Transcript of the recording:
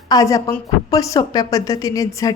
आज आपण खूपच सोप्या पद्धतीने.